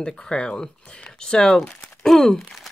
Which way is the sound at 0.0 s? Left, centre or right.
Centre.